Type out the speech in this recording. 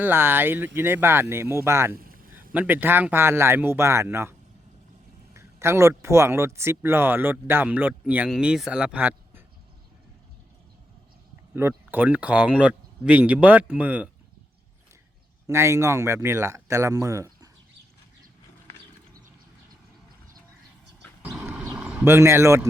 หลายอยู่ในบ้านนี่ หมู่บ้าน มันเป็นทางผ่านหลายหมู่บ้านเนาะ ทั้งรถพ่วง รถ 10 ล้อ รถดำ รถหยังมีสารพัด รถขนของ รถวิ่งอยู่เบิดมื้อ ไงง่องแบบนี้ล่ะ แต่ละมื้อ เบิ่งแน่รถ